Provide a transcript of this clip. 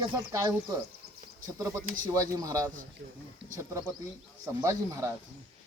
इतिहासात काय होतं, छत्रपती शिवाजी महाराज, छत्रपती संभाजी महाराज.